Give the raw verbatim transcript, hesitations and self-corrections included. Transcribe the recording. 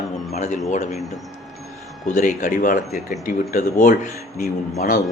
உன் மனதில் ஓட வேண்டும். குதிரை கடிவாளத்தில் கட்டிவிட்டது போல் நீ உன் மன.